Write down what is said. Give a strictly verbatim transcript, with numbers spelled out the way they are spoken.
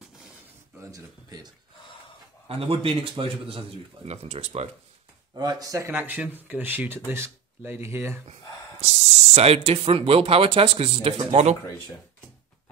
Burns in a pit. And there would be an explosion, but there's nothing to explode. Nothing to explode. All right, second action. Going to shoot at this lady here. So different willpower test, because it's a different Yeah, it's a model. Creature.